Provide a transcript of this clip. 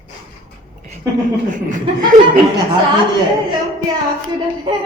हाथ नहीं दिया है। क्या आप क्यों डर रहे?